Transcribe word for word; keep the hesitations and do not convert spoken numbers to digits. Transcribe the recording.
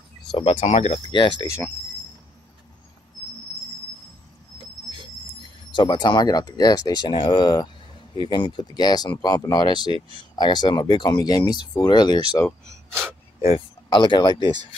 So by the time I get out the gas station, so by the time I get out the gas station and, uh, you feel me, put the gas in the pump and all that shit. Like I said, my big homie gave me some food earlier. So if I look at it like this,